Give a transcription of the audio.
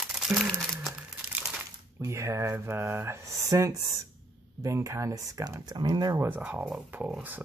We have since been kind of skunked. I mean, there was a hollow pull, so.